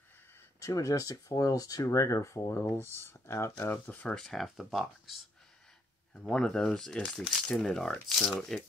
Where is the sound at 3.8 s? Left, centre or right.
Left.